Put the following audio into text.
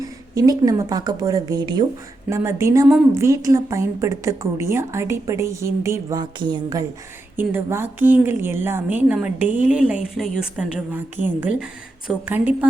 இன்றைக்கி நம்ம பார்க்க போகிற வீடியோ நம்ம தினமும் வீட்டில் பயன்படுத்தக்கூடிய அடிப்படை ஹிந்தி வாக்கியங்கள். இந்த வாக்கியங்கள் எல்லாமே நம்ம டெய்லி லைஃப்பில் யூஸ் பண்ணுற வாக்கியங்கள். ஸோ கண்டிப்பாக.